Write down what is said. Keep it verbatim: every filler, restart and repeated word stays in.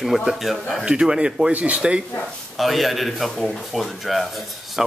With the, Yep. Do you do any at Boise State? Oh, yeah, I did a couple before the draft.